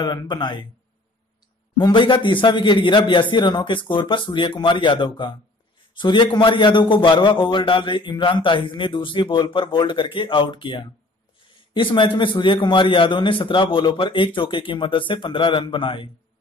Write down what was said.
Run बनाए। मुंबई का तीसरा विकेट गिरा 82 रनों के स्कोर पर सूर्यकुमार यादव का। सूर्यकुमार यादव को 12वां ओवर डाल रहे इमरान ताहिर ने दूसरी बॉल पर बोल्ड करके आउट किया। इस मैच में सूर्यकुमार यादव ने 17 बॉलों पर एक चौके की मदद से 15 रन बनाए।